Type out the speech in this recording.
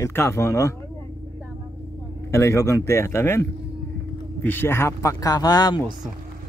Ele cavando, ó. Ela jogando terra, tá vendo? Bicho é rápido pra cavar, moço.